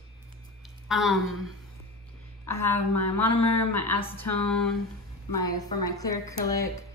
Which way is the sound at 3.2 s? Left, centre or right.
Left.